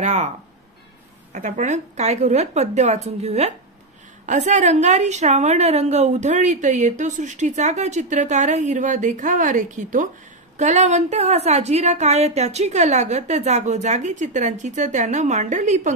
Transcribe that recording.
आता आपण काय करूयात, पद्य वाचून घेऊयात. असा रंगारी श्रावण रंग उधळीत येतो, सृष्टीचा ग चित्रकार हिरवा देखावा रेखितो, कलावंत हा साजिरा काय त्याची कलागत, जागोजागी चित्रांचीच त्यानं मांडली.